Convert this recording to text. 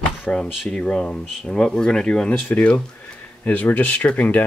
from cdroms. And what we're going to do on this video is we're just stripping down.